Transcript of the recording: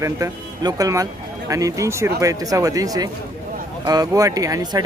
पर्यंत लोकल माल आणि 300 रुपये ते 325 गुवाहाटी आणि साडे.